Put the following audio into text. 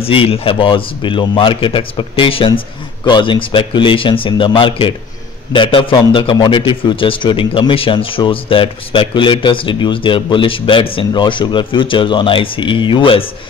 Brazil was below market expectations, causing speculations in the market. Data from the Commodity Futures Trading Commission shows that speculators reduced their bullish bets in raw sugar futures on ICE US.